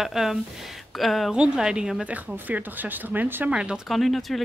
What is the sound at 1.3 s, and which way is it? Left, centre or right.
Speech, centre.